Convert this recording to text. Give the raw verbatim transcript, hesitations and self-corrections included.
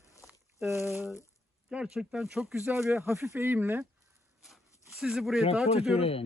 Ee, gerçekten çok güzel ve hafif eğimle sizi buraya davet ediyorum.